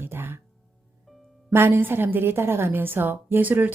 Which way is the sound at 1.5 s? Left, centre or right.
Right.